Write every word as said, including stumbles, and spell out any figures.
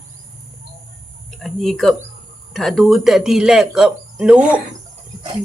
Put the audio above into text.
อันนี้ก็ ถ้าดูแต่ทีแรกก็รู้